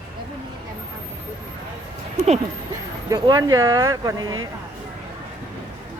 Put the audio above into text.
เดี๋ยวอ้วนเยอะกว่านี้